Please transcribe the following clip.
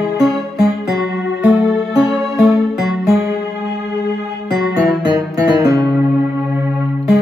(no speech)